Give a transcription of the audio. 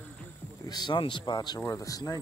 These sunspots are where the snake.